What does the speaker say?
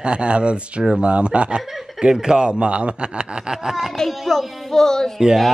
That's true, Mom. Good call, Mom. April Fool's. Yeah.